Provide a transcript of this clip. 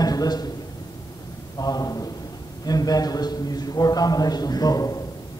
Evangelistic music, or a combination of both.